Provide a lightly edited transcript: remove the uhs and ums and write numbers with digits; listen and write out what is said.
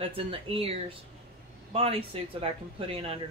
That's in the ears, bodysuits that I can put in under.